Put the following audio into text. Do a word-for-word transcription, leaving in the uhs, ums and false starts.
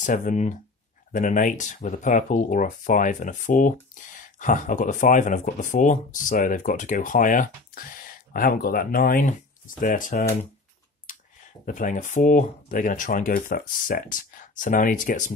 Seven, then an eight with a purple, or a five and a four. Huh, I've got the five and I've got the four, so they've got to go higher. I haven't got that nine. It's their turn. They're playing a four. They're gonna try and go for that set. So now I need to get some